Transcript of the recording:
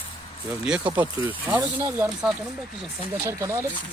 Ya niye kapattırıyorsun? Ne yapacaksın abi, yarım saat onu mu bekleyeceksin? Sen geçerken alırsın.